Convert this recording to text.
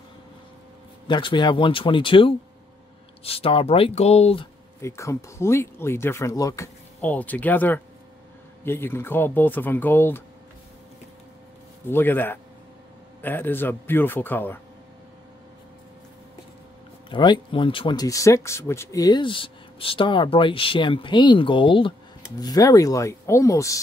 Next we have 122, Starbright Gold, a completely different look altogether. Yet you can call both of them gold. Look at that. That is a beautiful color. All right, 126, which is Starbright Champagne Gold. Very light, almost